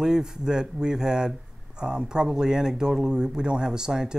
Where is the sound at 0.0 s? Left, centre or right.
Centre.